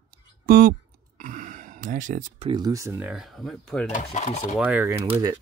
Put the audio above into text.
Boop. Actually, it's pretty loose in there. I might put an extra piece of wire in with it.